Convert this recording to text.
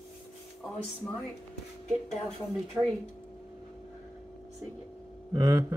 Oh, smart. Get down from the tree. See it? Mm-hmm.